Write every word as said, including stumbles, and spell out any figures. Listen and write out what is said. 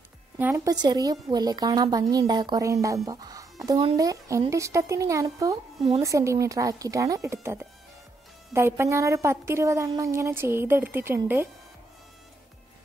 ഞാനിപ്പോൾ ചെറിയ പൂവല്ലേ കാണാൻ ഭംഗിയുണ്ടാകുക കുറേ ഉണ്ടാകുമ്പോൾ, അതുകൊണ്ട് എന്റെ ഇഷ്ടത്തിന് ഞാനിപ്പോൾ മൂന്ന് സെൻറ്റിമീറ്റർ ആക്കിയിട്ടാണ് എടുത്തത്. ഇതാ ഇപ്പം ഞാനൊരു പത്തിരുപതെണ്ണം ഇങ്ങനെ ചെയ്തെടുത്തിട്ടുണ്ട്.